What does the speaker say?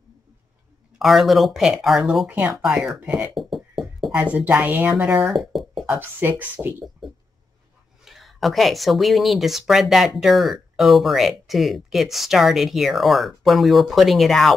Our little pit, our little campfire pit, has a diameter of 6 feet. Okay, so we need to spread that dirt over it to get started here, or when we were putting it out.